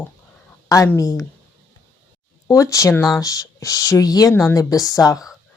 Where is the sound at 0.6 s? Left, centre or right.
Left.